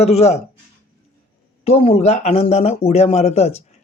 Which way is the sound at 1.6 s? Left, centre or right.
Left.